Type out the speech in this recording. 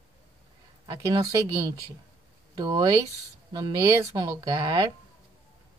Aqui no seguinte, 2 no mesmo lugar.